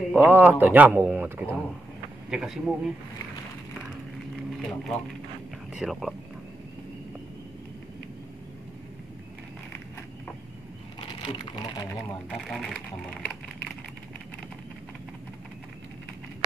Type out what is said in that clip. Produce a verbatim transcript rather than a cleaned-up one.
Wah, teu nyambung atuh kitu. Jaga simbungnya. Siloklok. Siloklok. Itu mah kayaknya mantap kan sama.